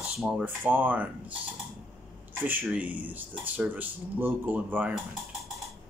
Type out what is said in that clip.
Smaller farms and fisheries that service the local environment.